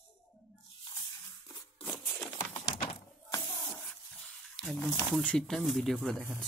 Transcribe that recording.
একদম ফুল শিটটা আমি ভিডিও করে দেখাচ্ছি।